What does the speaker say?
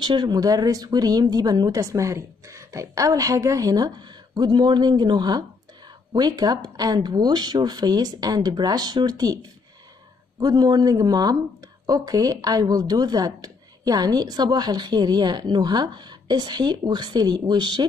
مدرس، وريم دي بنوتة اسمها ريم. طيب، أول حاجة هنا: Good morning نهى، wake up and wash your face and brush your teeth. Good morning mom، okay، I will do that. يعني صباح الخير يا نهى، اصحي واغسلي وشك.